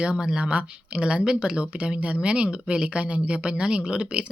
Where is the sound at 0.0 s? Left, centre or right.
Centre.